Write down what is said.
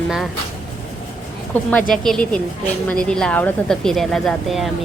खूप मजा केली तिने ट्रेनमध्ये. तिला आवडत होतं फिरायला जाते आम्ही.